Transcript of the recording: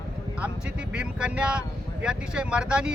आमची ती भीमकन्या ही अतिशय मर्दानी.